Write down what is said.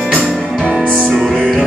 それ。